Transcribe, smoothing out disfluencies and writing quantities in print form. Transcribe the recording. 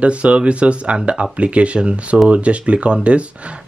The services and the application. So just click on this.